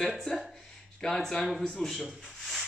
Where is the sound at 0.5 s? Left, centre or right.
Centre.